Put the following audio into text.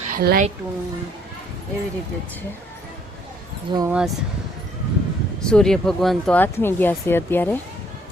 લાઇટું એવી રીતે જ છે. જો સૂર્ય ભગવાન તો આથમી ગયા છે અત્યારે.